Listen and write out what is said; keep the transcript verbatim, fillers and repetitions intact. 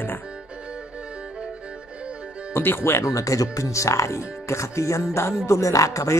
¿Dónde fueron aquellos pensares que jacían dándole la cabeza?